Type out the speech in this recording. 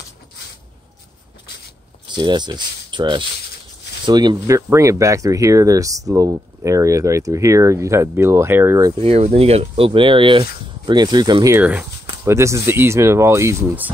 See, that's just trash. So we can bring it back through here. There's a little area right through here. You have to be a little hairy right through here, but then you got an open area. Bring it through, come here. But this is the easement of all easements.